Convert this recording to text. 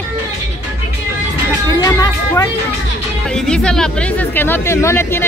La quería más fuerte. Y dice la princesa que no le tiene.